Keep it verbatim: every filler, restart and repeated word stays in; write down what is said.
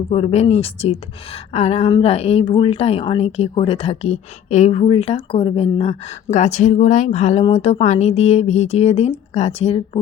করবে নিশ্চিত। আর আমরা এই ভুলটাই অনেকে করে থাকি, এই ভুলটা করবেন না। গাছের গোড়ায় ভালো মতো পানি দিয়ে ভিজিয়ে দিন গাছের।